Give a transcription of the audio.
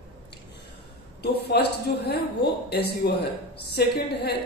तो फर्स्ट जो है वो एसईओ है, सेकंड है।